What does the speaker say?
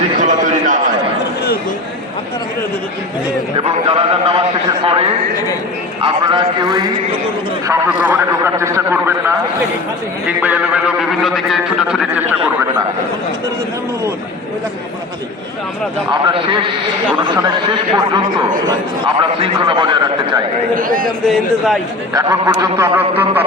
শৃঙ্খলা তৈরি না হয় এবং জানাজার নামাজ শেষের পরে আপনারা কেউই সংসদ ভবনে ঢোকার চেষ্টা করবেন না কিংবা এলোমেলো বিভিন্ন দিকে ছুটাছুটির চেষ্টা করবেন না। আমরা অনুষ্ঠানের শেষ পর্যন্ত আমরা শৃঙ্খলা বজায় রাখতে চাই। এখন পর্যন্ত আমরা অত্যন্ত।